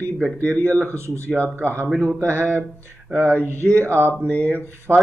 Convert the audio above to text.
Bacterial खसूसियात का हामिल होता है। ये आपने।